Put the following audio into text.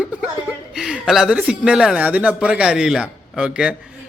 അല്ല, അതൊരു സിഗ്നലാണ്, അതിനപ്പുറം കാര്യമില്ല. ഓക്കെ.